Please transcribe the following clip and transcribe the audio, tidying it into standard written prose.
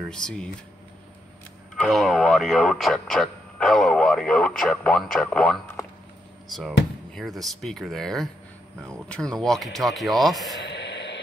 Receive. Hello audio, check, check. Hello audio, check one, check one. So you can hear the speaker there. Now we'll turn the walkie-talkie off.